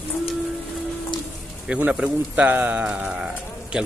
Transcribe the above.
Es una pregunta que